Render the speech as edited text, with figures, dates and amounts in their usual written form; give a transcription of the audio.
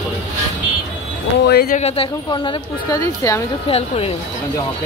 ও এই জায়গাতে এখন কর্নারে ফুচকা দিচ্ছে, আমি তো খেয়াল করিনি।